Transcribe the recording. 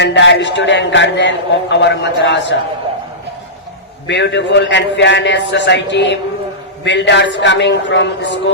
And the student garden of our madrasa. Beautiful and fairness society, builders coming from school.